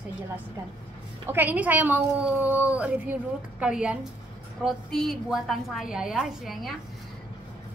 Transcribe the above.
Saya jelaskan. Oke, ini saya mau review dulu ke kalian roti buatan saya ya, istilahnya.